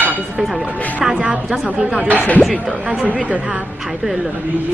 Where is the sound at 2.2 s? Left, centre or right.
Left.